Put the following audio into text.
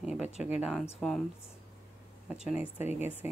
ये बच्चों के डांस फॉर्म्स, बच्चों ने इस तरीके से।